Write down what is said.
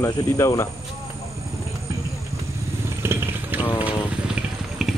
Là sẽ đi đâu nào?